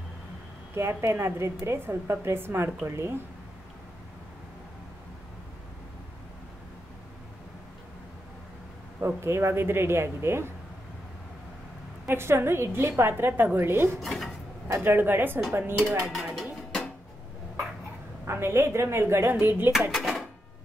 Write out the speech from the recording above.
Gap ಏನಾದರೂ ಇದ್ದರೆ ಸ್ವಲ್ಪ ಪ್ರೆಸ್ ಮಾಡ್ಕೊಳ್ಳಿ. ಓಕೆ, ಇವಾಗ ಇದು ರೆಡಿ ಆಗಿದೆ. ನೆಕ್ಸ್ಟ್ ಒಂದು ಇಡ್ಲಿ ಪಾತ್ರೆ ತಗೊಳ್ಳಿ, ಅದರೊಳಗಡೆ ಸ್ವಲ್ಪ ನೀರು ಆ್ಯಡ್ ಮಾಡಿ. ಆಮೇಲೆ ಇದರ ಮೇಲ್ಗಡೆ ಒಂದು ಇಡ್ಲಿ ತಟ್ಟೆ.